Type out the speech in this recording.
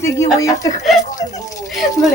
Sige, wait.